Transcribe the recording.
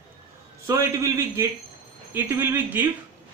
So it will be give.